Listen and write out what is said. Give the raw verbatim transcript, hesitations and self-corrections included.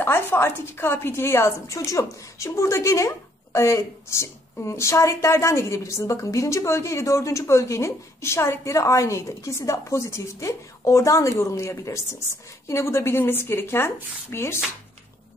Alfa artı iki K pi diye yazdım. Çocuğum şimdi burada gene e, işaretlerden de gidebilirsiniz. Bakın birinci bölge ile dördüncü bölgenin işaretleri aynıydı. İkisi de pozitifti. Oradan da yorumlayabilirsiniz. Yine bu da bilinmesi gereken bir